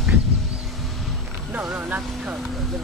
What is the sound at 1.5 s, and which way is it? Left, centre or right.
Vehicle, right.